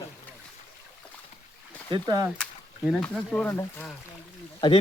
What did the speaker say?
ఎత్తా మీ నచ్చినట్టు చూడండి.